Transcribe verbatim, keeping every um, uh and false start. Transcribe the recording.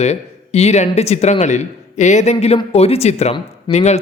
ഈ രണ്ട് ചിത്രങ്ങളിൽ ഏതെങ്കിലും ഒരു ചിത്രം നിങ്ങൾ.